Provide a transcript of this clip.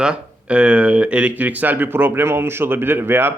Elektriksel bir problem olmuş olabilir veya